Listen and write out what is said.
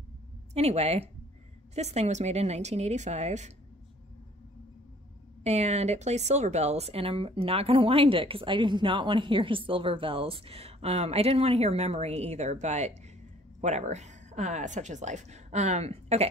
Anyway, this thing was made in 1985, and it plays Silverbells, and I'm not going to wind it because I do not want to hear Silver Bells. I didn't want to hear Memory either, but whatever. Such is life. Okay.